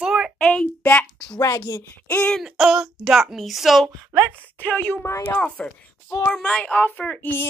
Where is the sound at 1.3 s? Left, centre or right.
Left.